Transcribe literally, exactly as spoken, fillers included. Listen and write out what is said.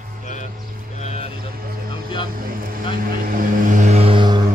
Ja, ja, ja, ja, nee, dann, und wir haben kein